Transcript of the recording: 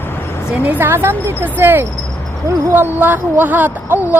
যে নিজে আজান দিতেছে, কুল হুয়াল্লাহু আহাদ।